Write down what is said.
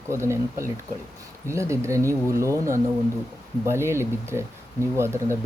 ಅದು ನೆನಪಲ್ಲಿ ಇಟ್ಕೊಳ್ಳಿ. ಇಲ್ಲದಿದ್ದರೆ ನೀವು ಲೋನ್ ಅನ್ನೋ ಒಂದು ಬಲೆಯಲ್ಲಿ ಬಿದ್ದರೆ ನೀವು ಅದರಿಂದ.